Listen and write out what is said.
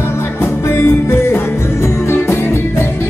Like a baby.